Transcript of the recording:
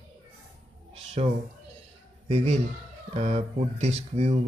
So we will put this Q.